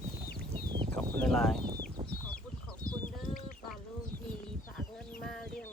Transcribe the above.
ขอบคุณหลายๆ ขอบคุณ ขอบคุณเด้อป้าลุงที่ฝากเงินมาเลี้ยง